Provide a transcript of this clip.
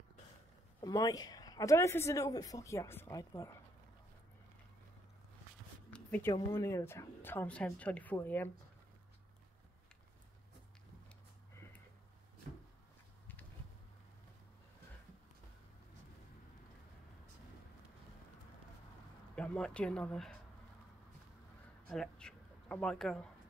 I don't know if it's a little bit foggy outside, but video morning and the time's 7:24 AM. I might do another electric. I might go.